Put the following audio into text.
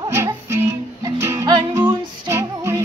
Thin and moonstone.